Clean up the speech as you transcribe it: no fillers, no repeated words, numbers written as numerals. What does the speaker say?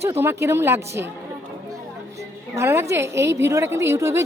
তোমার কিরম লাগছে? ভালো লাগছে? এই ভিডিওটা কিন্তু ইউটিউবে।